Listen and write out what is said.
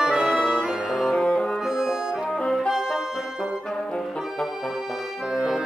(no speech)